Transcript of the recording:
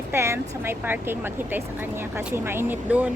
Tent sa may parking maghintay sa kanya kasi mainit doon.